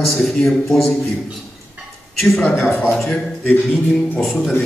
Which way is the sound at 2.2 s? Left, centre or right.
Centre.